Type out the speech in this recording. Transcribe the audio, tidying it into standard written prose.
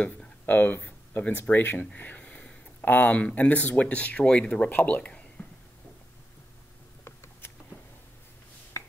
of inspiration. And this is what destroyed the Republic.